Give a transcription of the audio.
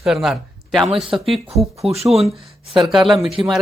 करणार. त्यामुळे सगळी खूप खुश होऊन सरकारला मिठी मारायला.